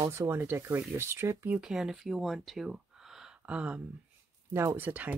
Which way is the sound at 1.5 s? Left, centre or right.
Centre.